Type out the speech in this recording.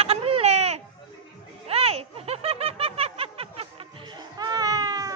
Akan beli. Hei.